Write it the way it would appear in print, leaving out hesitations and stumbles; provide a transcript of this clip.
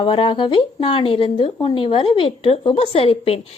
அவராகவே நான் இருந்து உன்னை வரவேற்று உபசரிப்பேன்.